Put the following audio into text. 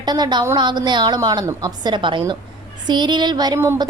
പെട്ടെന്ന് ഡൗൺ ആകുന്നയാളുമാണെന്നും അപ്സര പറയുന്നു. സീരിയലിൽ വരും മുമ്പ്.